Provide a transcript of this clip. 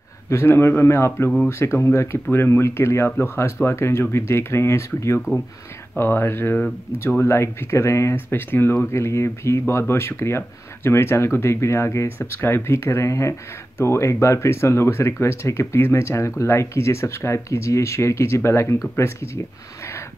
दूसरे नंबर पर मैं आप लोगों से कहूँगा कि पूरे मुल्क के लिए आप लोग ख़ास दुआ करें जो भी देख रहे हैं इस वीडियो को और जो लाइक भी कर रहे हैं, स्पेशली उन लोगों के लिए भी बहुत बहुत शुक्रिया जो मेरे चैनल को देख भी रहे हैं, आगे सब्सक्राइब भी कर रहे हैं। तो एक बार फिर से उन लोगों से रिक्वेस्ट है कि प्लीज़ मेरे चैनल को लाइक कीजिए, सब्सक्राइब कीजिए, शेयर कीजिए, बेल आइकन को प्रेस कीजिए।